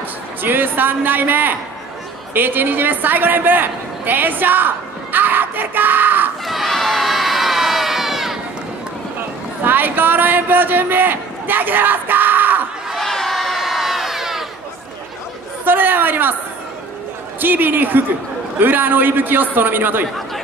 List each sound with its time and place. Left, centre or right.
0.4 s a man's voice: right
6.4 s crowd: centre
9.7 s speech: right
12.9 s crowd: centre
15.6 s a man's voice: right
17.4 s a man's voice: right